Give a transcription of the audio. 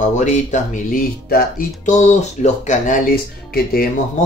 Favoritas, mi lista y todos los canales que te hemos mostrado.